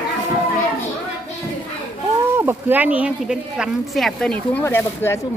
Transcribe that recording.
โอ้ บักเขือนี่แฮงสิเป็นตำแซ่บตัวนี้ ถุงเท่าใดบักเขือซุ่ม